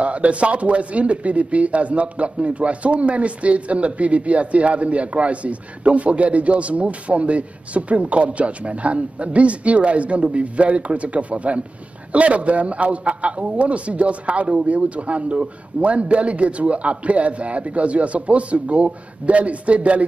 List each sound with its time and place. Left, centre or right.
0.0 s speech: right